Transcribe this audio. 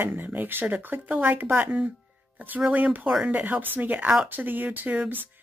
Make sure to click the like button. That's really important. It helps me get out to the YouTubes.